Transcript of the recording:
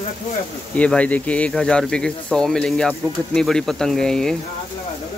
ये भाई देखिए 1000 रुपये के 100 मिलेंगे आपको। कितनी बड़ी पतंग है ये।